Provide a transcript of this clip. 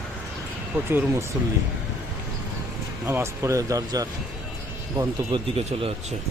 প্রচুর মুসল্লি নামাজ পড়ে যার যার গন্তব্যের দিকে চলে যাচ্ছে।